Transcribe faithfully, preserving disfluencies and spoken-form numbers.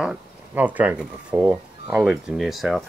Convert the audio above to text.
I've drank it before. I lived in New South.